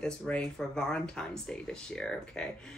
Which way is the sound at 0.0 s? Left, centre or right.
Centre.